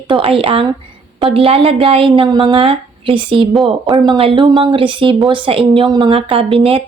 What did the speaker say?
Ito ay ang paglalagay ng mga resibo or mga lumang resibo sa inyong mga cabinet.